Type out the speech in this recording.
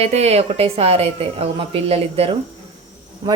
అయితే ఒకటేసారి అయితే మా పిల్లలు ఇద్దరు.